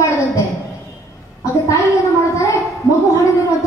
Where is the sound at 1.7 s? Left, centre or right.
Left.